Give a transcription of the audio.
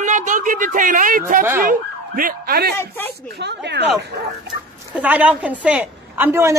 I'm not gonna get detained. I ain't touch you. I didn't. Take me. Calm down. Because I don't consent. I'm doing